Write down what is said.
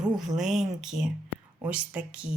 Кругленькі, ось такі.